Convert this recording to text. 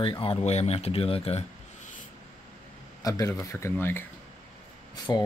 Very odd way. I'm gonna have to do like a bit of a freaking like forward.